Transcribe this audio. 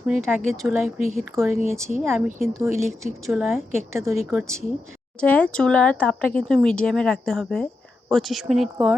Minute আগে চুলায় preheat করে নিয়েছি। আমি কিন্তু ইলেকট্রিক চুলায় কেকটা তৈরি করছি। যে চুলার তাপটা কিন্তু মিডিয়ামে রাখতে হবে। 25 মিনিট পর।